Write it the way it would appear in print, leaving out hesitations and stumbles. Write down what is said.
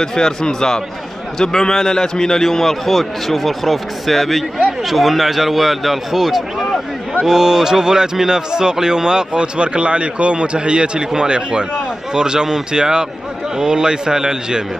فارس مزاب. وتبعوا معنا الاثمنه اليوم الخوت، شوفوا الخروف الكسابي، شوفوا النعجه الوالدة الخوت، وشوفوا الاثمنه في السوق اليوم. وتبارك الله عليكم وتحياتي لكم الاخوان، فرجه ممتعة والله يسهل على الجميع.